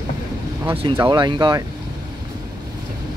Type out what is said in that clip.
開船走啦，應該。